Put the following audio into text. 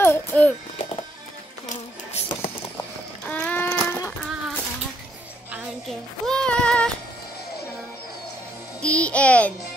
I can fly. The end.